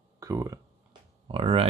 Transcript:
Cool. Alright.